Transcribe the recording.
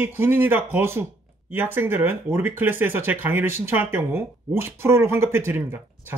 군인이다 거수. 이 학생들은 오르비클래스에서 제 강의를 신청할 경우 50%를 환급해 드립니다.